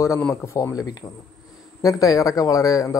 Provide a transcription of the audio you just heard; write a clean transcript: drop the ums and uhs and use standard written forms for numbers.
നമുക്ക് ഫോം ലഭിക്കുമെന്ന്. നിങ്ങൾക്ക് ടയറൊക്കെ വളരെ എന്താ.